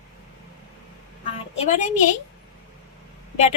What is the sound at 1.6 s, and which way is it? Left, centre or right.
Speech, left.